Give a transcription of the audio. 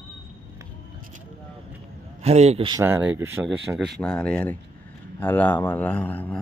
Hare Krishna Hare Krishna Krishna Krishna Hare Hare, Hare Rama Rama Rama.